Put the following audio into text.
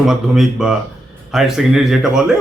মাধ্যমিক বা higher secondary যেটা বলে।